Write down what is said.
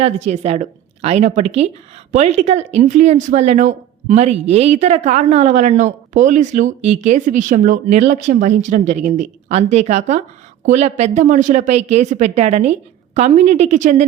ఫిర్యాదు చేశాడు. అయినప్పటికీ పొలిటికల్ ఇన్ఫ్లుయెన్స్ వల్లనో మరి ఏ ఇతర కారణాల వలనో పోలీసులు ఈ కేసు విషయంలో నిర్లక్ష్యం వహించడం జరిగింది. అంతేకాక కుల పెద్ద మనుషులపై కేసు పెట్టాడని కమ్యూనిటీకి చెందిన